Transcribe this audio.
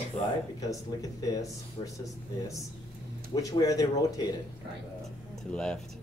Right? Because look at this versus this. Which way are they rotated? Right. To the left.